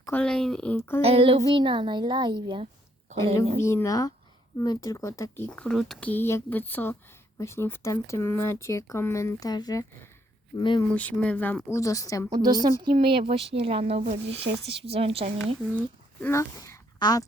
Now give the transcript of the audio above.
Kolejny Eluwina na live'ie. Kolejny. Elwina. My tylko taki krótki, jakby co, właśnie w tamtym macie komentarze. My musimy wam udostępnić. Udostępnimy je właśnie rano, bo dzisiaj jesteśmy zmęczeni. No, a